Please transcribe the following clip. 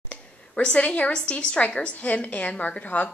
We're sitting here with Steve Strycharz. Him and Margaret Hogg